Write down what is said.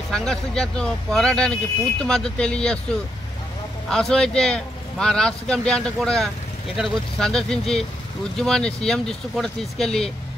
సంఘర్షణ చేత పోరాటానికి పూర్తి మద్దతు తెలియజేస్తూ అవసరమైతే మా రాష్ట్ర కమిటీ అంతా కూడా ఇక్కడికి వచ్చి సందర్శించి ఉద్యమాన్ని సీఎం దృష్టికి కూడా తీసుకెళ్ళి.